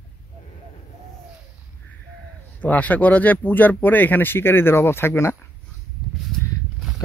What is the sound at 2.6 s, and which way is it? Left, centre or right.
Speech, left.